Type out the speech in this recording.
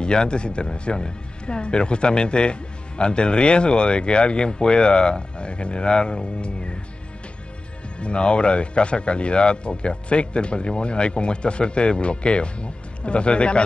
Brillantes intervenciones. Claro. Pero justamente ante el riesgo de que alguien pueda generar una obra de escasa calidad o que afecte el patrimonio, hay como esta suerte de bloqueo, ¿no? Esta suerte de